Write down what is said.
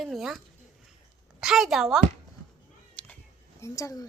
이름이야? 타이다와? 된장을.